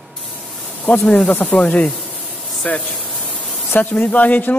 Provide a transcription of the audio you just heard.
Quantos milímetros essa flange aí? 7. 7 milímetros, mas a gente não